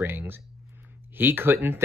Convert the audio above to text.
Springs, he couldn't.